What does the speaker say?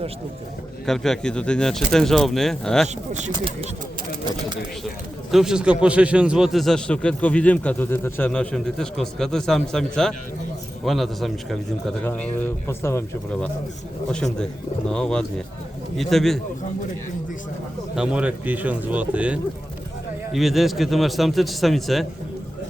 Sztukę. Karpiaki tutaj, znaczy ten żałobny, e? Po 3 dychy sztuka. Po 3 dychy sztuka. Tu wszystko po 60 zł za sztukę, tylko widymka tutaj ta czarna 8 dych, też kostka. To jest samica? Ładna ta samiczka widymka, taka podstawa mi się podoba. 8 dych, no ładnie. I te Hamurek 5 dych sama. Hamurek 50 zł. I wiedeńskie to masz samce czy samice?